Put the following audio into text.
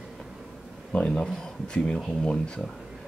Not enough female hormones.